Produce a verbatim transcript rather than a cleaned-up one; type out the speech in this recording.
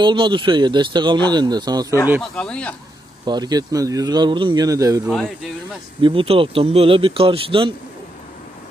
Olmadı söyle. Destek almaz elinde sana söyleyeyim. Ama kalın ya. Fark etmez. Rüzgar vurdum gene devirir onu. Hayır, devirmez. Bir bu taraftan böyle bir karşıdan.